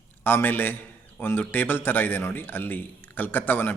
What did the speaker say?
ಆಮೇಲೆ ಒಂದು ಟೇಬಲ್ ಥರ ಇದೆ ನೋಡಿ, ಅಲ್ಲಿ ಕಲ್ಕತ್ತಾವನ್ನು.